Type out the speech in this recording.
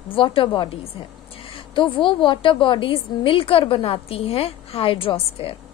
Water bodies हैं। तो वो वाटर बॉडीज मिलकर बनाती हैं हाइड्रोस्फीयर।